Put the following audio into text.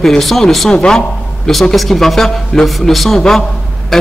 Le sang, qu'est-ce qu'il va faire? Le sang va